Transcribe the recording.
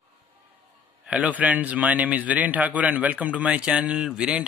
Hello friends, my name is Viren Thakur and welcome to my channel Viren.